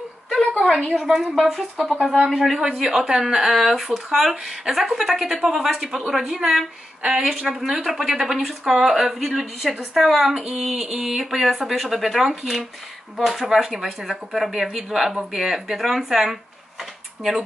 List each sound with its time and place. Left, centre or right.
0.4 s a sound: left
0.8 s speech: centre
1.2 s speech: centre
2.8 s speech: centre
10.3 s a sound: centre
10.6 s speech: centre